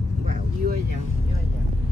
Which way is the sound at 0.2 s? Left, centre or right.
Right.